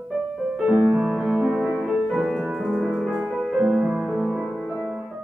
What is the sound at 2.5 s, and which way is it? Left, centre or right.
Music, centre.